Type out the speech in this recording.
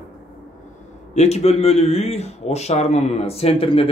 Эки бөлмөлүү үй Ош шаарынын центринде.